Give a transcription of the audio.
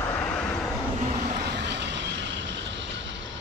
(no speech)